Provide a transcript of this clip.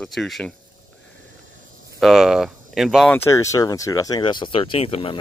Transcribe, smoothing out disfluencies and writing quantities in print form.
Constitution. Involuntary servitude. I think that's the 13th Amendment.